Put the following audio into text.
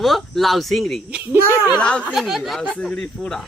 লাউ চিংড়ি। লাউ চিংড়ি। লাউ চিংড়ি পোড়া।